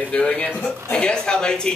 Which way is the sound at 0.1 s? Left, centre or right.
Centre.